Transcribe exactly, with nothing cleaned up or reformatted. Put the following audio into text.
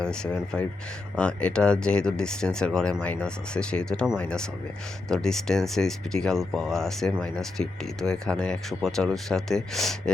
Seven five. এটা যেহেতু ডিস্টেন্সের ঘরে মাইনাস আছে, সেহেতু এটা মাইনাস হবে। তো ডিস্টেন্সে স্ফেরিক্যাল পাওয়ার আছে মাইনাস ফিফটি। তো এখানে একশো পঁচাত্তর সাথে।